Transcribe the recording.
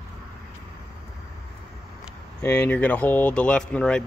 And you're going to hold the left and the right